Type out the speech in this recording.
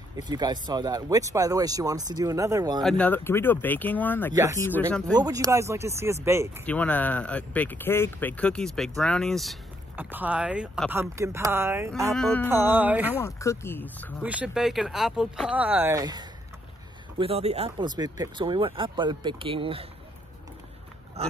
If you guys saw that, which, by the way, she wants to do another one. Another? Can we do a baking one? Like cookies or something? Yes, What would you guys like to see us bake? Do you want to bake a cake, bake cookies, bake brownies? A pie, a pumpkin pie, apple pie. I want cookies. We should bake an apple pie with all the apples we picked when we went apple picking.